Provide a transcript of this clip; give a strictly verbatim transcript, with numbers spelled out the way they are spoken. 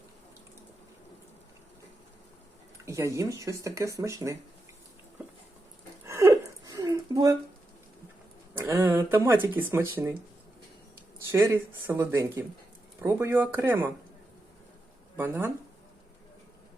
Я їм щось таке смачне. Бо е, томатики смачні. Чері солоденькі. Пробую окремо. Банан.